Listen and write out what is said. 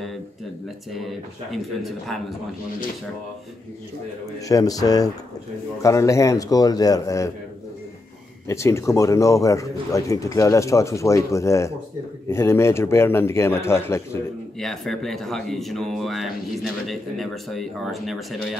The let's say influence of the panel is going to be huge this year. Seamus, Conor Lehane's goal there, it seemed to come out of nowhere. I think the Clare last thought was wide, but it had a major bearing on the game, I thought. Like, yeah, fair play to Hoggy. You know, he's never said oh.